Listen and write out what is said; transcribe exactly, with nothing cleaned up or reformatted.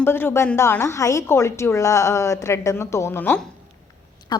അമ്പത് രൂപ എന്താണ്, ഹൈ ക്വാളിറ്റി ഉള്ള ത്രെഡ് എന്ന് തോന്നുന്നു.